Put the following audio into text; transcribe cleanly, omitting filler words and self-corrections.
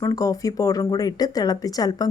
Spoon coffee പൗഡറും കൂടെ ഇട്ട് തിളപ്പിച്ച് അല്പം.